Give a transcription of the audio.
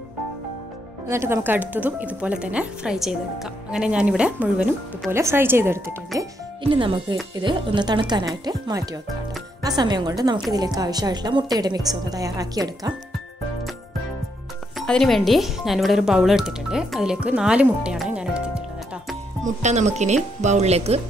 എന്നിട്ട് നമുക്ക് അടുത്തതും ഇതുപോലെ തന്നെ ഫ്രൈ ചെയ്തെടുക്കാം. അങ്ങനെ ഞാനിവിടെ മുഴുവനും ഇതുപോലെ ഫ്രൈ ചെയ്തെടുത്തിട്ടുണ്ട്. ഇനി നമുക്ക് ഇത് ഒന്ന് തണുക്കാനായിട്ട് മാറ്റി വെക്കാം കേട്ടോ. ആ സമയം കൊണ്ട് നമുക്കിതിലേക്ക് ആവശ്യമായിട്ടുള്ള മുട്ടയുടെ മിക്സ് ഒന്ന് തയ്യാറാക്കിയെടുക്കാം. അതിനുവേണ്ടി ഞാനിവിടെ ഒരു ബൗൾ എടുത്തിട്ടുണ്ട്. അതിലേക്ക് 4 മുട്ടയാണ് ഞാൻ എടുത്തിട്ടുള്ളത് കേട്ടോ. മുട്ട നമുക്കിനി ബൗളിലേക്ക്